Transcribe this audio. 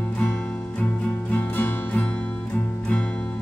(no speech)